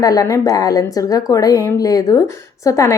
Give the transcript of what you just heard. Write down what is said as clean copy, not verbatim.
అలానే బ్యాలెన్స్డ్గా కూడా ఏం లేదు. సో తన